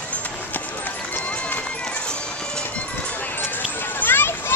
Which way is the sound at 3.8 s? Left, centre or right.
Left.